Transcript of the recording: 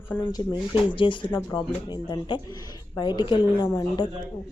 నుంచి మేము ఫేస్ చేస్తున్న ప్రాబ్లం ఏంటంటే, బయటికి వెళ్ళినామంటే.